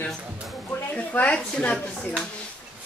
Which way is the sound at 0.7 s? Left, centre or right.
Centre.